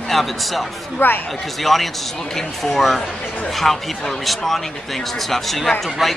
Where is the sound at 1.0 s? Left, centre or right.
Left.